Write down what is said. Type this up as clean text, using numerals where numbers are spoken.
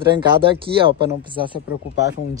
Trancado aqui, ó, pra não precisar se preocupar com